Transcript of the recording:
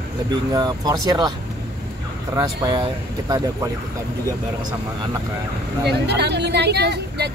Lebih ngeforsir lah, karena supaya kita ada quality time juga bareng sama anak kan. Dan stamina-nya.